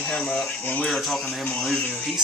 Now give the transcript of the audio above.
Him up. When we were talking to him on ooVoo, he